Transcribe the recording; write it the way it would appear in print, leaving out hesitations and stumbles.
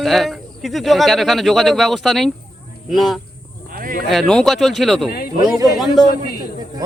কেন এখানে যোগাযোগ ব্যবস্থা নেই? না। নৌকা চলছিল তো? নৌকো বন্ধ।